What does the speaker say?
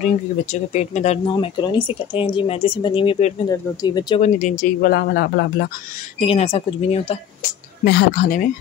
रही हूँ क्योंकि बच्चों के पेट में दर्द ना हो। मैकरोनी से कहते हैं जी मैदे से बनी हुई पेट में दर्द होती है, बच्चों को नहीं देनी चाहिए, बला बला बला बला, लेकिन ऐसा कुछ भी नहीं होता। मैं हर खाने में।